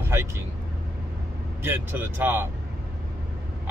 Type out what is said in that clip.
Hiking, getting to the top.